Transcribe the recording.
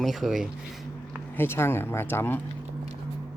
ไม่เคย ให้ช่างมาจ้ำ